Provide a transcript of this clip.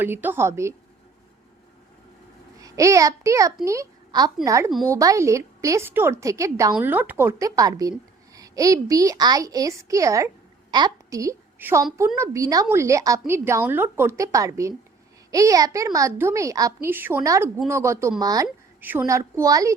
হবে। এই অ্যাপটি আপনি আপনার মোবাইলের প্লে স্টোর থেকে ডাউনলোড করতে পারবেন। এই বিআইএস কেয়ার অ্যাপটি সম্পূর্ণ বিনামূল্যে আপনি ডাউনলোড করতে পারবেন। এই অ্যাপের মাধ্যমেই আপনি সোনার গুণগত মান, সোনার কোয়ালিটি।